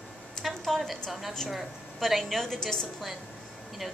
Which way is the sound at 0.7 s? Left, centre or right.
Centre.